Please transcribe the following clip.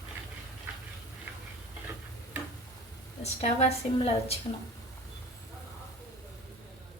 ஸ்டவ்வை சிம்மில் வச்சுக்கணும்.